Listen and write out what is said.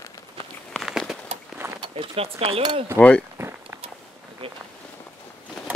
Es-tu parti par là? Oui. Okay.